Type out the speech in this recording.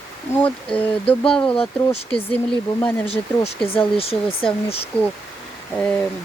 От, добавила трошки землі, бо в мене вже трошки залишилося в мішку.